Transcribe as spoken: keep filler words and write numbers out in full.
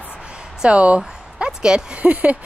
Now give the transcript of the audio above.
So that's good.